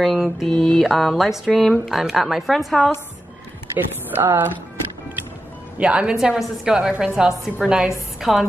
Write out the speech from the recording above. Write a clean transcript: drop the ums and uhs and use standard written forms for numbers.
The live stream. I'm at my friend's house. It's yeah, I'm in San Francisco at my friend's house. Super nice condo.